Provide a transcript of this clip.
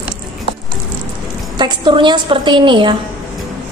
Teksturnya seperti ini ya.